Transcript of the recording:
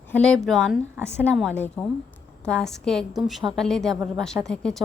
Hello everyone, আসসালামু আলাইকুম। তো আজকে একদম সকালে দেবরের বাসা থেকে।